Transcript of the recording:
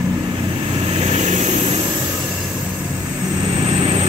(no speech)